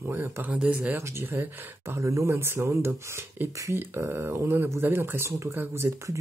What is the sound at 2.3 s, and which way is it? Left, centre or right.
Speech, right.